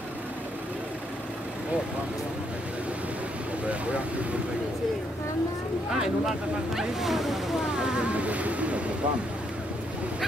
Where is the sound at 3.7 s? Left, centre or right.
Right.